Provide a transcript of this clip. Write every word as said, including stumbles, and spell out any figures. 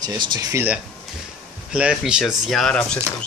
Jeszcze chwilę. Chleb mi się zjara przez to, że